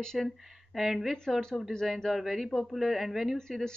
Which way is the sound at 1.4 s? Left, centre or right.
Centre.